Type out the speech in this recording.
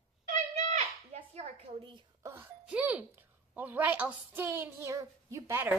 I'm not! Yes, you are, Cody. Ugh. All right, I'll stay in here. You better.